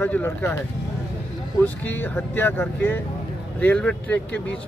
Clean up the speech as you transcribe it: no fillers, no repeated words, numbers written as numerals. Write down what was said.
जो लड़का है उसकी हत्या करके रेलवे ट्रैक के बीच।